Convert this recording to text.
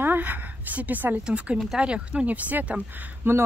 Все писали там в комментариях, ну не все, там многие.